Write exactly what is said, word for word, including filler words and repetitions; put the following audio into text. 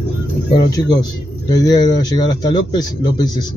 Bueno, chicos, la idea era llegar hasta López. López es